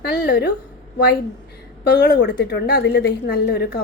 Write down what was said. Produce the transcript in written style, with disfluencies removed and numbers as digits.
നല്ലൊരു white pearl കൊടുത്തിട്ടുണ്ട്. അതിൽ നല്ലൊരു.